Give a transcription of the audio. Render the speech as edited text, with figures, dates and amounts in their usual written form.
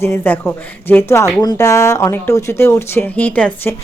জিনিস দেখো, যেহেতু আগুনটা অনেকটা উঁচুতে উঠছে, হিট আসছে।